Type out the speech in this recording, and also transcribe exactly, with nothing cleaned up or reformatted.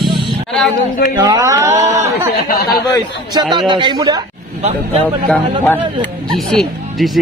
Ah! Boys. Shout out na kay mo da. Shout out kang Juan. G C. G C.